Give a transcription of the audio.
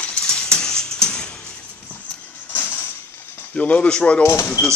You'll notice right off that this